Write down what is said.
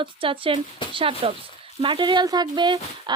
চাচ্ছেন shirt tops, material থাকবে।